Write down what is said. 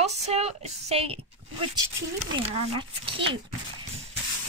Also say which team they are on. That's cute.